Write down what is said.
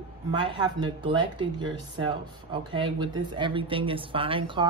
Might have neglected yourself, okay, with this everything is fine card.